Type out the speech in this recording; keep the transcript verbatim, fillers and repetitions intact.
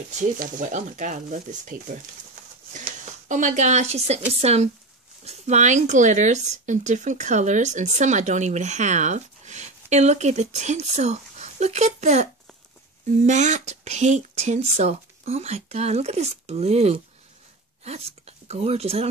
Too, by the way. Oh my god, I love this paper. Oh my gosh, she sent me some fine glitters in different colors, and some I don't even have. And look at the tinsel. Look at the matte pink tinsel. Oh my god, look at this blue. That's gorgeous. I don't